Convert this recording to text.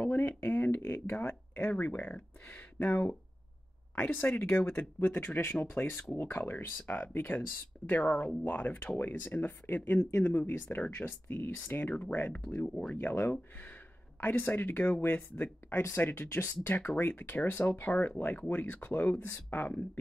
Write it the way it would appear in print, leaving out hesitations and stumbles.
In it, and it got everywhere. Now, I decided to go with the traditional Playskool colors because there are a lot of toys in the movies that are just the standard red, blue, or yellow. I decided to just decorate the carousel part like Woody's clothes.